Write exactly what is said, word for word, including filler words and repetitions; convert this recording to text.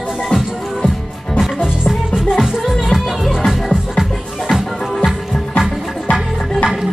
I know she said we meant to me.